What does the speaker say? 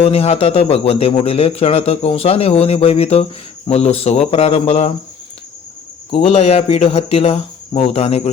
हातात भगवंते मोडिले क्षणात कंसाने होनी भयभीत मल्लोत्सव प्रारंभला. कुवलयापीड हत्तीला मौताने.